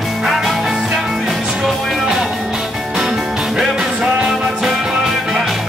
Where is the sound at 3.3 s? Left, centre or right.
Centre.